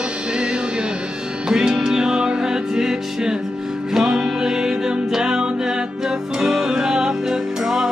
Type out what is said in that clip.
Failure, bring your addiction, come lay them down at the foot of the cross.